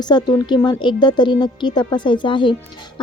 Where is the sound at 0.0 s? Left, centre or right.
Centre.